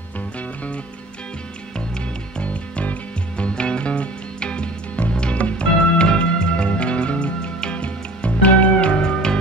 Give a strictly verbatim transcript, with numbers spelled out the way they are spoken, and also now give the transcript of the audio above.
(no speech)